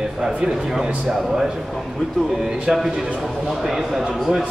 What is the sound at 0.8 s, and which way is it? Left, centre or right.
Speech, right.